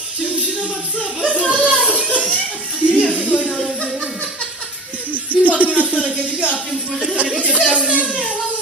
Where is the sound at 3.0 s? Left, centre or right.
Left.